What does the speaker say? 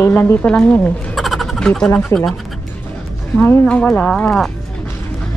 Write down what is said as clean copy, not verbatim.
Ilan dito lang yun eh. Dito lang sila. Ngayon, oh, wala.